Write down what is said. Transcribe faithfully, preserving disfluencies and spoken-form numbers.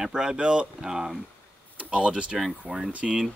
Camper I built, um, all just during quarantine.